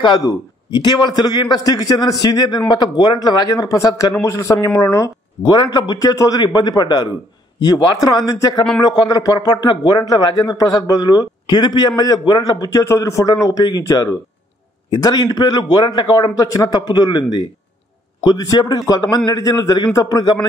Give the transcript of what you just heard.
కాదు, ఇటీవల తెలుగు ఇండస్ట్రీకి చెందిన సీనియర్ నిర్మాత గోరంట్ల రాజేంద్ర ప్రసాద్ కన్నుమూసిన సమయంలోనూ గోరంట్ల బుచ్చయ్య చౌదరి ఇబ్బంది పడ్డారు. ఈ వార్తను అందించే క్రమంలో కొందరు పొరపాటున గోరంట్ల రాజేంద్ర ప్రసాద్ బదులు టీడీపీ ఎమ్మెల్యే గోరంట్ల బుచ్చయ్య చౌదరి ఫోటోను ఉపయోగించారు. ఇద్దరు ఇంటి పేర్లు గోరంట్ల కావడంతో చిన్న తప్పు దొర్లింది. కొద్దిసేపటికి కొంతమంది నెటిజన్లు జరిగిన తప్పును గమనించి.